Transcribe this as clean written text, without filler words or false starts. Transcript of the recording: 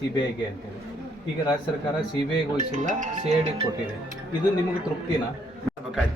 ಸಿಬಿಐಗೆ ಅಂತೇಳಿ. ಈಗ ರಾಜ್ಯ ಸರ್ಕಾರ ಸಿಬಿಐಗೆ ವಹಿಸಿಲ್ಲ, ಸಿಐಡಿಗೆ ಕೊಟ್ಟಿದೆ. ಇದು ನಿಮಗೆ ತೃಪ್ತಿನಾ? ಬೇಕಾಯ್ತು.